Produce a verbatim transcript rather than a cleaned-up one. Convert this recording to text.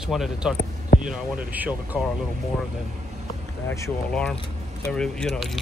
Just wanted to talk, you know, I wanted to show the car a little more than the actual alarm. Every, you know, you.